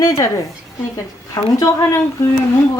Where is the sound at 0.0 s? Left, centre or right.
Left.